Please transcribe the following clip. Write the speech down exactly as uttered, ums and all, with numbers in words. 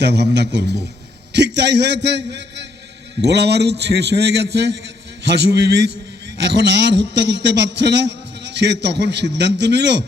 ভাবনা করব। ঠিক তাই হয়েছে। গোলা বারুদ শেষ হয়ে গেছে হাসু বিবির, এখন আর হত্যা করতে পারছে না। সে তখন সিদ্ধান্ত নিল।